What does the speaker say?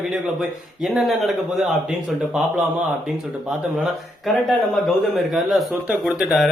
வீடியோக்குள்ள போய் என்னென்ன நடக்க போகுது அப்படின்னு சொல்லிட்டு பாப்பலாமா அப்படின்னு சொல்லிட்டு பார்த்தோம்னா, கரெக்டா நம்ம கௌதம் இருக்காருல, சொத்தை கொடுத்துட்டாரு.